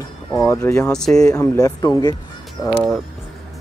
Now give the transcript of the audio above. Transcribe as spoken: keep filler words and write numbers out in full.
और यहाँ से हम लेफ़्ट होंगे। आ,